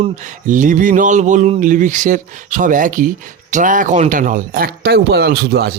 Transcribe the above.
লিবিনল বলুন, লিবিক্সের সব একই। ট্রায়াকন্টানল একটাই উপাদান শুধু আছে।